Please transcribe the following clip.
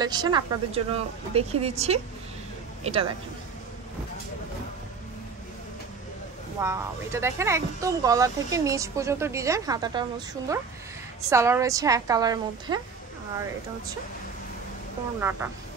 Collection আপনাদের জন্য দেখিয়ে দিচ্ছি। এটা দেখেন, ওয়াও, এটা দেখেন একদম গলা থেকে নিচ পর্যন্ত ডিজাইন, হাতাটার মধ্যে সুন্দর, সালোয়ার রয়েছে এক কালারের মধ্যে। আর এটা হচ্ছে ওড়নাটা।